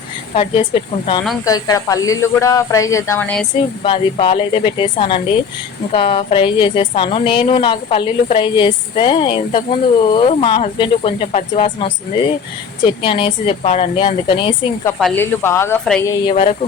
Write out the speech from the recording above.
Cut చేసి పెట్టుకుంటాను. ఇంకా ఇక్కడ పల్లీలు కూడా ఫ్రై చేద్దామనేసి అది పాలు అయితే పెట్టేసానండి. ఇంకా ఫ్రై చేసేస్తాను నేను. నాకు పల్లీలు ఫ్రై చేస్తే ఇంతకుముందు మా హస్బెండ్ కొంచెం పచ్చివాసన వస్తుంది చట్నీ అనేసి చెప్పాడండి. అందుకనేసి ఇంకా పల్లీలు బాగా ఫ్రై అయ్యే వరకు.